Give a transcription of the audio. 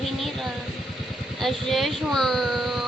Hinirang. As usual.